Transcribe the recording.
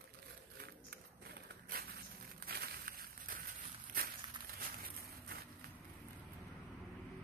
(no speech)